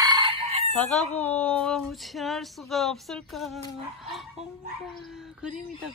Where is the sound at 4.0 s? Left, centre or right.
Centre.